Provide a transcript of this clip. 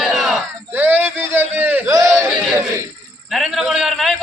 జై బీజేపీ. నరేంద్ర మోడీ గారి నాయకత్వం.